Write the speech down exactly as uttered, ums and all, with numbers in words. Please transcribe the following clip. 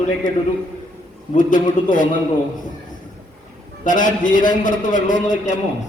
കേട്ടൊരു ബുദ്ധിമുട്ട് തോന്നണ്ടോ? തരാ ജീരകം പുറത്ത് വെള്ളമൊന്ന് വെക്കാമോ?